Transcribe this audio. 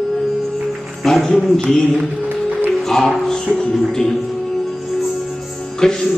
अर्जुन जिए, आप सुख लूटें। कृष्ण।